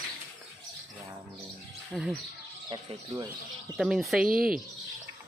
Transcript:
ยาบำรุง แคปเด็กด้วย วิตามินซี